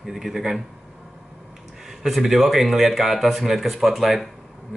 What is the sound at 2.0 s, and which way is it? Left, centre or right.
Speech, centre.